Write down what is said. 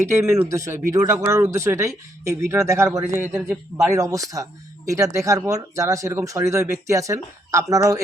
এটাই মেন উদ্দেশ্য, এই ভিডিওটা করার উদ্দেশ্য এটাই। এই ভিডিওটা দেখার পরে যে এদের যে বাড়ির অবস্থা, এটা দেখার পর যারা সেরকম সহৃদয় ব্যক্তি আছেন, আপনারাও।